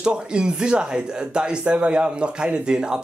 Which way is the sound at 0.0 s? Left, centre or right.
Right.